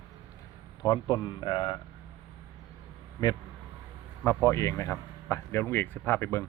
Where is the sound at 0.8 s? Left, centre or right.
Centre.